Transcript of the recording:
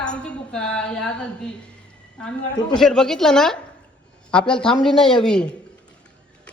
आमची भुका या गलती आम्ही वडापाव. तुटू शेट बघितलं ना, आपल्याला थांबली नाही यावी.